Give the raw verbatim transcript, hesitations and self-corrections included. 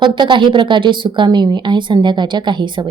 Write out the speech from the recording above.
फक्त काही प्रकारचे सुकामेवे आणि संध्याकाळच्या काही सवयी.